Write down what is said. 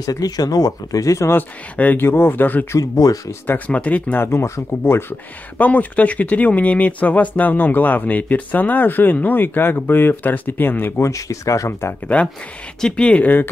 Отличие, ну вот, то есть здесь у нас героев даже чуть больше, если так смотреть, на одну машинку больше. По мультику Тачки 3 у меня имеются в основном главные персонажи, ну и как бы второстепенные гонщики, скажем так, да. Теперь,